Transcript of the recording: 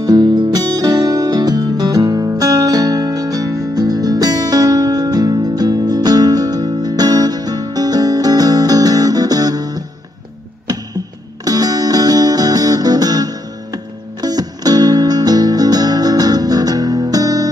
(no speech)